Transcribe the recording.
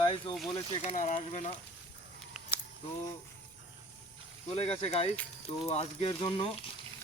Guys, ও বলেছে এখানে আর আসবে না, তো চলে গেছে গাইস। তো আজকের জন্য।